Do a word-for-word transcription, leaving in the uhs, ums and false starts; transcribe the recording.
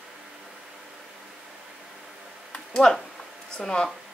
Voilà, sono a